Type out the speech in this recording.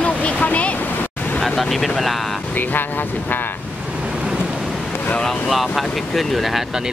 นุกอีกคราวนี้ ตอนนี้เป็นเวลา 5:55เราลองรอพระอาทิตย์ขึ้นอยู่นะฮะตอนนี้